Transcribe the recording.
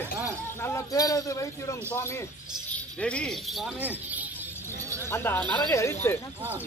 நல்ல பேரது வைத்திடும் சுவாமி. தேவி சுவாமி, அந்த நரகை அழித்து.